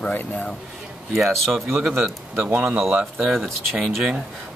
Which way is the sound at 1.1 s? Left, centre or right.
Centre.